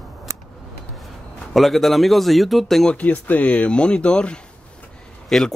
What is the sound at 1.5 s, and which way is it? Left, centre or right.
Speech, centre.